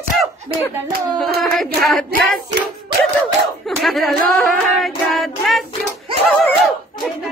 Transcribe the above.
May the Lord God bless you. May the Lord God bless you.